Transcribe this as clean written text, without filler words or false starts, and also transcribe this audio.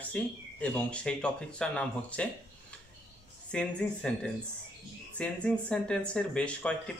আসছি এবং সেই টপিকটার নাম হচ্ছে changing sentence. Changing সেন্টেন্সের বেশ কয়েকটি।